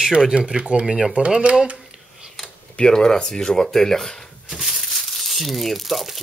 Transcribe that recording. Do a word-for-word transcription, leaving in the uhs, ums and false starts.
Еще один прикол меня порадовал. Первый раз вижу в отелях синие тапки.